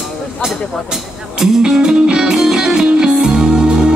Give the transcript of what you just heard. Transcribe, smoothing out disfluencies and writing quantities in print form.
Ade te poate.